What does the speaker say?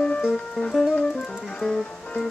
(no speech)